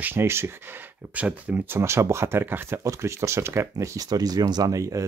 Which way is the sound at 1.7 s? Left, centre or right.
Right.